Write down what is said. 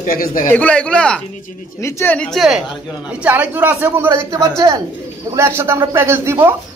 এগুলা এগুলা নিচে নিচে নিচে আরেক জোড়া আছে বন্ধুরা, দেখতে পাচ্ছেন? এগুলো একসাথে আমরা প্যাকেজ দিব।